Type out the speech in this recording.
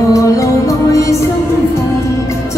路內心。